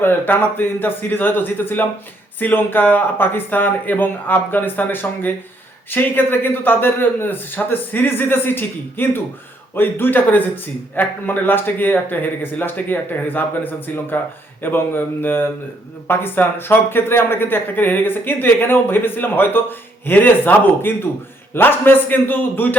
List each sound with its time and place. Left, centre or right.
0.0 s speech: left